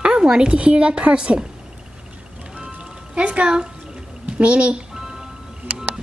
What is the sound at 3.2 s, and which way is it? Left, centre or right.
Speech, right.